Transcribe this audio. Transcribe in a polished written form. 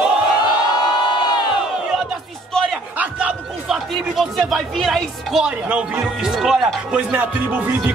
Pior da sua história, acabo com sua tribo e você vai virar escória. Não viro escória, pois minha tribo vive.